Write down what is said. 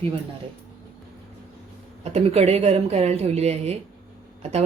बनणार आहे. आता मी कढई गरम करायला ठेवलेली आहे. आता.